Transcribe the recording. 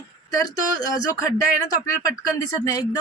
तर तो जो खड्डा आहे ना तो आपल्याला पटकन दिसत नाही एकदम.